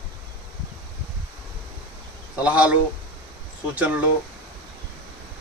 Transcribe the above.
సలహాలు, సూచనలు.